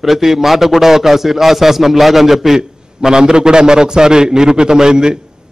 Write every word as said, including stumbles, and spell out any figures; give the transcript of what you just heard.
ప్రతి మాట కూడా ఒక శిలాశాసనం లాగా అని చెప్పి మనందరూ కూడా మరొకసారి నిరూపితమైంది.